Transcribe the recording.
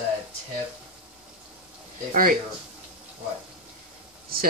A tip. If All right. You're what? So.